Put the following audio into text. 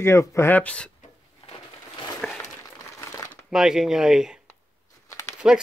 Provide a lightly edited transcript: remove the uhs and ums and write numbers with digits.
Thinking of perhaps making a flex.